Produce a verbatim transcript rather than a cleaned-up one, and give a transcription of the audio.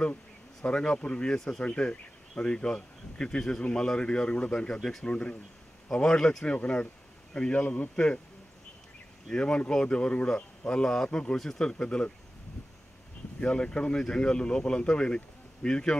Sarangapur VSS అంటే మరి ఇక కీర్తిశేషులు మల్లారెడ్డి గారు కూడా దానికి అధ్యక్షులు ఉండ్రి. అవార్డులు వచ్చినాయి ఒకనాడు. కానీ ఇవాళ చూస్తే ఏమనుకోవద్దు ఎవరు కూడా, వాళ్ళ ఆత్మ ఘోషిస్తుంది పెద్దలది. ఇవాళ ఎక్కడున్నాయి జంగాలు, లోపలంతా పోయినాయి, మీదికే.